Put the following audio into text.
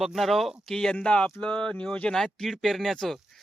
बघणार आहोत की यंदा आपलं नियोजन आहे तीळ पेरण्याचं.